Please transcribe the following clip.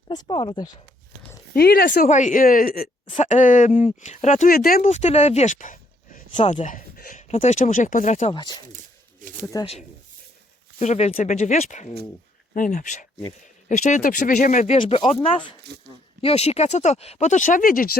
To sporo też. Ile, słuchaj, ratuję dębów, tyle wierzb sadzę. No to jeszcze muszę ich podratować. To też. Dużo więcej będzie wierzb? No i dobrze. Nie. Jeszcze jutro przywieziemy wierzby od nas. Josika, co to? Bo to trzeba wiedzieć, że